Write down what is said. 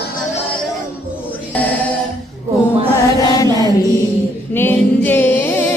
குமரனடி நெஞ்சே.